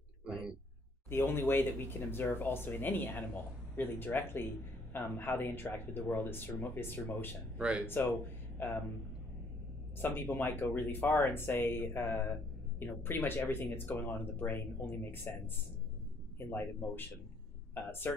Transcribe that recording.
Right? The only way that we can observe also in any animal really directly how they interact with the world is through motion. Right. So some people might go really far and say, pretty much everything that's going on in the brain only makes sense in light of motion. Certain